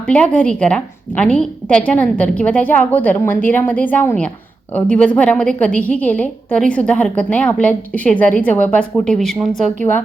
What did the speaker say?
आपल्या घरी करा आणि त्याच्यानंतर किंवा त्याच्या अगोदर मंदिरामध्ये जाऊन या. दिवसभरामध्ये कधीही गेले तरीसुद्धा हरकत नाही. आपल्या शेजारी जवळपास कुठे विष्णूंचं किंवा.